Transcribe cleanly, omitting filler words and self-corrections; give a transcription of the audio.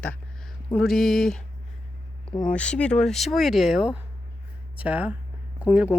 오늘이 11월 15일이에요. 자, 010.